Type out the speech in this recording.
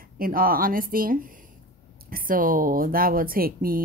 in all honesty. So that will take me